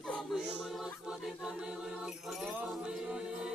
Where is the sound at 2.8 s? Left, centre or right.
Centre.